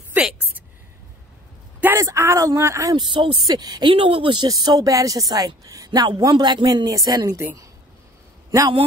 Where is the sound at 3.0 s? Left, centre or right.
Right.